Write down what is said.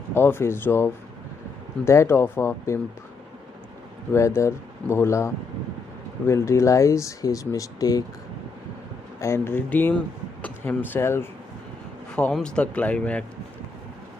Of his job, that of a pimp. Whether Bhola will realize his mistake and redeem himself forms the climax.